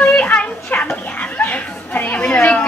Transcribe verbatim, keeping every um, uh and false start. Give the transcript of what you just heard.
I'm champion. Honey, we know.